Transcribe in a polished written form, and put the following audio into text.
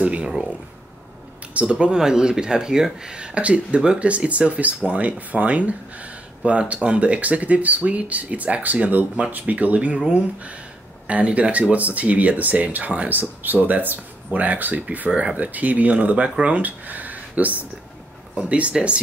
Living room. So the problem I a little bit have here, actually the Workdesk itself is fine, but on the executive suite, it's actually on the much bigger living room, and you can actually watch the TV at the same time. So that's what I actually prefer, have the TV on the background, because on this desk